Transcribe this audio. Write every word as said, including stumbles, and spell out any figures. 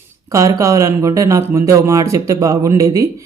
Car కావాలనుకుంటే నాకు ముందే ఒక మాట చెప్తే బాగుండేది.